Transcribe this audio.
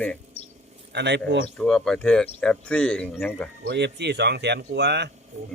อันไหนปู ทั่วประเทศ FC หยังก็ โอ้ FC 200,000 กว่าปู